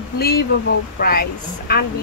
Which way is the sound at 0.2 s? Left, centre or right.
Left.